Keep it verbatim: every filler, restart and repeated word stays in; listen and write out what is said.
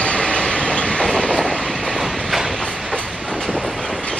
(no speech)